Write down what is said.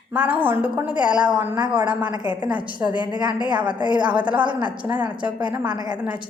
మనం వండుకున్నది ఎలా ఉన్నా కూడా మనకైతే నచ్చుతుంది. ఎందుకంటే అవతల వాళ్ళకి నచ్చినా నచ్చకపోయినా మనకైతే నచ్చుతుంది.